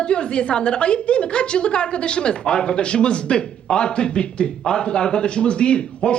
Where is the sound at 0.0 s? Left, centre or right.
Left.